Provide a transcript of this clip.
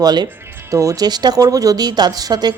বলে। তো চেষ্টা করব যদি তার সাথে।